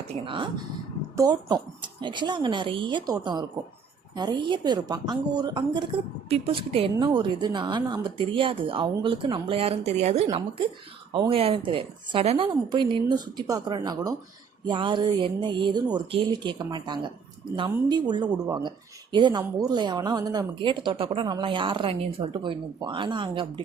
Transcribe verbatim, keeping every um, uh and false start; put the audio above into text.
பார்த்திங்கன்னா தோட்டம். ஆக்சுவலாக அங்கே நிறைய தோட்டம் இருக்கும், நிறைய பேர் இருப்பாங்க. அங்கே ஒரு அங்கே இருக்கிற பீப்புள்ஸ்கிட்ட என்ன ஒரு இதுனா, நம்ம தெரியாது அவங்களுக்கு, நம்மள யாருன்னு தெரியாது, நமக்கு அவங்க யாருன்னு தெரியாது. சடனாக நம்ம போய் நின்று சுற்றி பார்க்குறோன்னா கூட யார் என்ன ஏதுன்னு ஒரு கேள்வி கேட்க மாட்டாங்க, நம்பி உள்ளே விடுவாங்க. இதே நம்ம ஊரில் எவனா வந்து நம்ம கேட்டை தொட்டால் கூட நம்மளாம் யார்ரா நீன்னு சொல்லிட்டு போய் நிற்போம். ஆனால் அங்கே அப்படி.